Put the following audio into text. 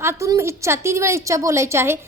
आतून इच्छा, 3 वेळा इच्छा बोलायची आहे.